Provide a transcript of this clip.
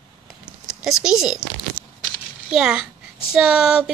Let's squeeze it. Yeah, so.